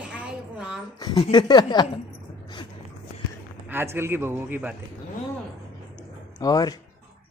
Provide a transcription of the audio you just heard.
आजकल की बहुओं की बातें। और।